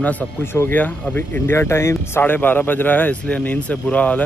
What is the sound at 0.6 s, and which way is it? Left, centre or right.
Speech, left.